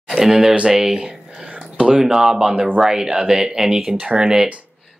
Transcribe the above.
And then there's a blue knob on the right of it, and you can turn it.